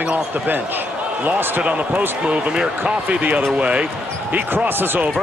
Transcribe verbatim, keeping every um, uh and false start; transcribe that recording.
Off the bench. Lost it on the post move. Amir Coffey the other way. He crosses over.